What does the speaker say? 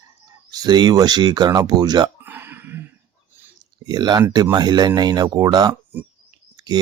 స్త్రీ వశీకరణ పూజ. ఎలాంటి మహిళనైనా కూడా.